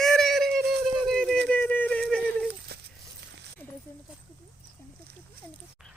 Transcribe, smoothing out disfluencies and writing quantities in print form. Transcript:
Dress ఎందుకు?